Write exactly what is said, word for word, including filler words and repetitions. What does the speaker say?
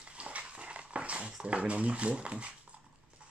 Das habe ich noch nie gemacht. Ne?